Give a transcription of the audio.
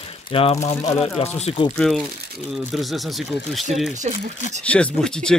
Já mám, ale já jsem si koupil, drze jsem si koupil 6 buchtiček. 6 buchtiček.